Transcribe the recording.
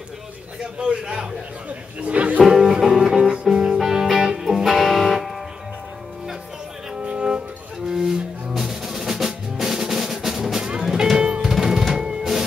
I got voted out.